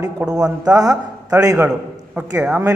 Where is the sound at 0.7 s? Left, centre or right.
Right.